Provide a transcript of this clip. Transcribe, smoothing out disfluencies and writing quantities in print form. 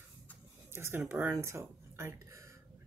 It was going to burn, so I